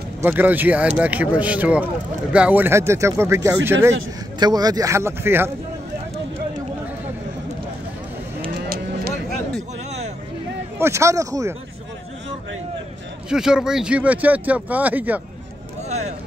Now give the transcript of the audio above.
بقرة جيعانه كيما شفتوها، باع والهدى توا بقى وشري توا غادي يحلق فيها. وشحال أخويا؟ 42 جيباتها تبقى هي.